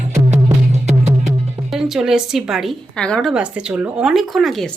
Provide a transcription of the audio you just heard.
চলে এসেছি বাড়ি, 11টা বাজতে চললো, অনেকক্ষণ আগে।